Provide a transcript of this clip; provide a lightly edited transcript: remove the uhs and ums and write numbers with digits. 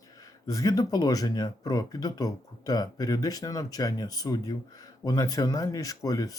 Згідно положення про підготовку та періодичне навчання суддів у Національній школі.